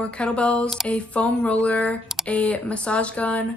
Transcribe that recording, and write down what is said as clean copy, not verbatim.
Kettlebells, a foam roller, a massage gun.